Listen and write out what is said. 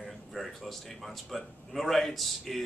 Very close to 8 months, but Millwrights